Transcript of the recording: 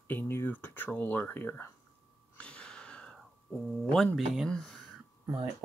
A new controller here. One being my